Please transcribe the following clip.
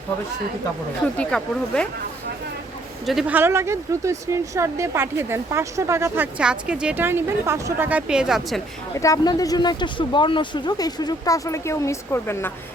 হবে, সুতি কাপড় হবে। সুতি কাপড় হবে। যদি ভালো লাগে দ্রুত স্ক্রিনশট দিয়ে পাঠিয়ে দেন। 500 টাকা থাকছে আজকে, যেটাই নেবেন 500 টাকায় পেয়ে যাচ্ছেন। এটা আপনাদের জন্য একটা সুবর্ণ সুযোগ, এই সুযোগটা আসলে কেউ মিস করবেন না।